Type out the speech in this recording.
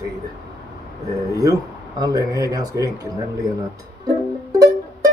Jo, anledningen är ganska enkel, nämligen att.